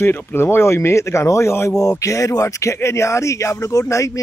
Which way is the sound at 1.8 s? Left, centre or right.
Left.